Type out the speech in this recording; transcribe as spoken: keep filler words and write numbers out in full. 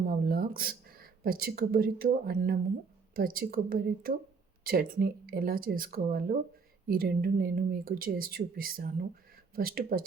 మా వ్లాగ్స్. పచ్చి కొబ్బరితో అన్నము, పచ్చి కొబ్బరితో చట్నీ ఎలా చేసుకోవాలో ఈ రెండు నేను మీకు చేసి చూపిస్తాను. ఫస్ట్ పచ్చి.